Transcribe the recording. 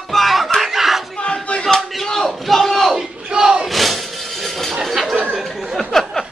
Fire! Oh my God! Go, go, go, go!